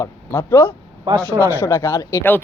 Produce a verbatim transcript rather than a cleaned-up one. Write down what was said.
মাত্র পাঁচশো। পাঁচশো টাকা। আর এটাও।